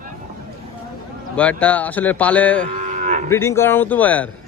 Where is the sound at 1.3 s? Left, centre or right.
Centre.